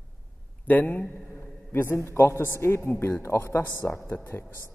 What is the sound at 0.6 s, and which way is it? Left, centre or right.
A man's voice, left.